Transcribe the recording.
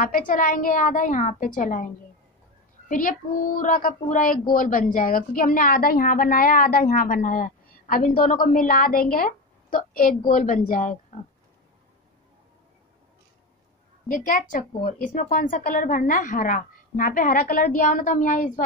पे चलाएंगे आधा, यहाँ पे चलाएंगे, फिर ये पूरा का पूरा एक गोल बन जाएगा, क्योंकि हमने आधा यहाँ बनाया आधा यहाँ बनाया। अब इन दोनों को मिला देंगे तो एक गोल बन जाएगा। ये क्या चकोर, इसमें कौन सा कलर भरना है, हरा। यहाँ पे हरा कलर दिया हो ना तो हम यहाँ इस